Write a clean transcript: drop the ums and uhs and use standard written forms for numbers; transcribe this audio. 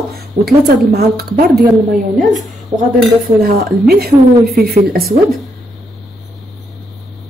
وثلاثة د المعالق كبار ديال المايونيز، وغادي نضيفوا لها الملح والفلفل الأسود.